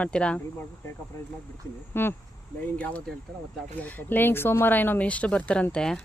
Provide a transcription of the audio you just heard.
ಮಾಡ್ತೀರಾ? ಡ್ರಿಲ್ ಮಾಡ್ಬಿಟ್ಟು take off rice ಮಾಡಿ ಬಿಡ್ತೀನಿ. ಲೇಯಿಂಗ್ ಯಾವತ್ತು ಹೇಳ್ತಾರೆ ಅವತ್ತು ಆಟೋ. ಲೇಯಿಂಗ್ ಸೋಮವಾರ ಏನೋ ಮಿನಿಸ್ಟ್ರು ಬರ್ತಾರಂತೆ.